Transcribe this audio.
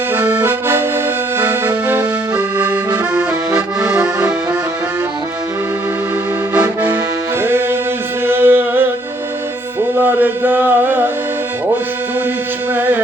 Köyümüzün suları da hoştur içmeye.